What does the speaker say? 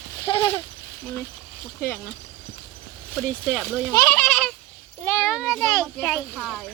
มึงนี่บักแข้งนะ พอดีแซ่บเลยยัง แม่ไม่ได้ใจ ขาย